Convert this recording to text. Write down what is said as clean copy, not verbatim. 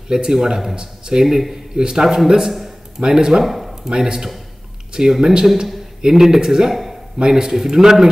Let's see what happens. So you start from this -1, -2. So you have mentioned end index is a -2. If you do not mention